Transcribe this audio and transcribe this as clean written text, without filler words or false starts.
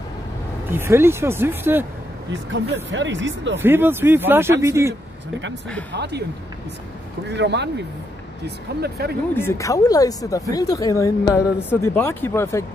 Die völlig versüffte. Die ist komplett fertig, siehst du doch. Fever Tree Flasche, wie die. Das war eine ganz wilde Party und guck sie doch mal an, die ist komplett fertig. Junge, diese Kauleiste, da fehlt doch einer hinten, Alter. Das ist doch der Barkeeper-Effekt.